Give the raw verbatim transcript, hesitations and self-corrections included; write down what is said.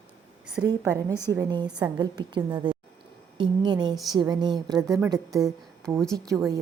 ശ്രീ പരമശിവനെ സങ്കൽപ്പിക്കുന്നത്. ഇങ്ങനെ ശിവനെ വ്രതമെടുത്ത് പൂജിക്കുകയും.